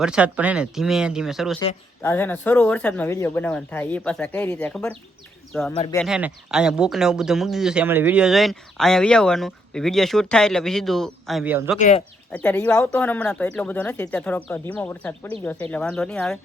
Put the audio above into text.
વરસાદ પણ હે ને ધીમે ધીમે શરૂ છે. તો આ છે ને શરૂ વરસાદમાં વિડીયો બનાવવાનો થાય એ પાછા કઈ રીતે ખબર? તો અમારી બેન હે ને અહીંયા બુક ને એવું બધું મૂકી દીધું છે, અમારે વિડીયો જોઈને અહીંયા વી આવવાનું, વિડીયો શૂટ થાય એટલે પછી સીધું અહીંયા વી આવવાનું. જોકે અત્યારે ઈ આવતો હોય ને હમણાં તો એટલો બધો નથી, અત્યારે થોડોક ધીમો વરસાદ પડી ગયો છે એટલે વાંધો નહીં આવે.